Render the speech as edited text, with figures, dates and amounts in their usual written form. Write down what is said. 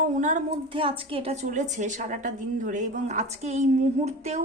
ওনার মধ্যে আজকে এটা চলেছে সারাটা দিন ধরে, এবং আজকে এই মুহূর্তেও।